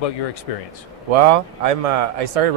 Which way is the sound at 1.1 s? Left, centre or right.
Right.